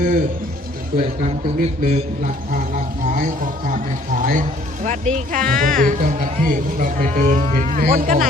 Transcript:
อช่วยกันตรงนิดหนึ่งราคาราขายพ่อค้าแม่ขาย สวัสดีค่ะ พอดีเจ้าหน้าที่ของเราไปเดินเห็นแล้ว คนกันไหน